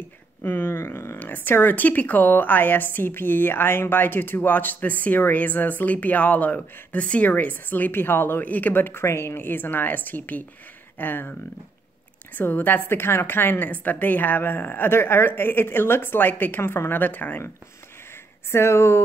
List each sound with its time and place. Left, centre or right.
0.4 s a sound: left
1.2 s a woman's voice: left
12.4 s a woman's voice: left
18.5 s a woman's voice: left